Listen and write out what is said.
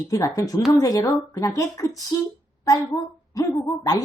비트 같은 중성세제로 그냥 깨끗이 빨고 헹구고 말리.